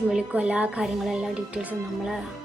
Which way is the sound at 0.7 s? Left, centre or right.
Centre.